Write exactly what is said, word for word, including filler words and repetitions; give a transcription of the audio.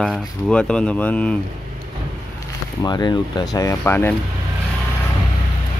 Buat teman-teman, kemarin udah saya panen.